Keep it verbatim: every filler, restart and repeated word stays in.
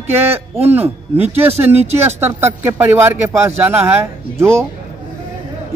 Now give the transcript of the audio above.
के उन नीचे से नीचे स्तर तक के परिवार के पास जाना है जो।